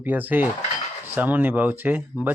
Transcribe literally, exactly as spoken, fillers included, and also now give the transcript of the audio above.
રૂપિયા છે. સામાન્ય ભાવ છે.